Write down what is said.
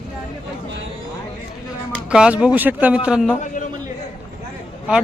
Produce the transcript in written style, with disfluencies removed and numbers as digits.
कास बघू शकता मित्रांनो. 8.